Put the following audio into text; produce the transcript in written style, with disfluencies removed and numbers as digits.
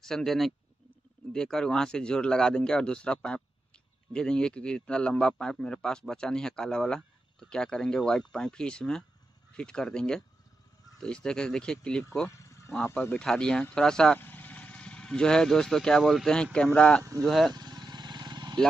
देकर वहाँ से जोड़ लगा देंगे और दूसरा पाइप दे देंगे, क्योंकि इतना लंबा पाइप मेरे पास बचा नहीं है काला वाला। तो क्या करेंगे, वाइट पाइप ही इसमें फिट कर देंगे। तो इस तरीके से देखिए क्लिप को वहाँ पर बिठा दिए हैं। थोड़ा सा जो है दोस्तों क्या बोलते हैं, कैमरा जो है।